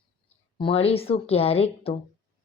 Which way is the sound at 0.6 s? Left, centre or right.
Left.